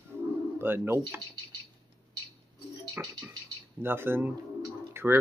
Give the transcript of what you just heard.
But nope. Nothing. Career.